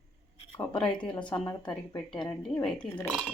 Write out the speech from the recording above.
కొబ్బరి అయితే ఇలా సన్నగా తరిగి పెట్టానండి. ఇవైతే ఇందులో.